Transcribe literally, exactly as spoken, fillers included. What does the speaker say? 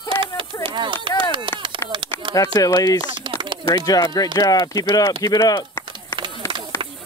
Okay, Mill Creek, let's go. That's it, ladies. Great job, great job. Keep it up, keep it up.